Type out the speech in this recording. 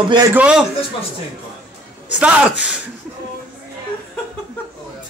Biegu! Też masz cienko. Start!